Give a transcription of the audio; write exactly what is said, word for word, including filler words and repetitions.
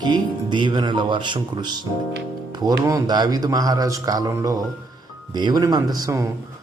దీవెనల వర్షం కురుస్తుంది. పూర్వం దావీదు మహారాజు కాలంలో దేవుని మందసం.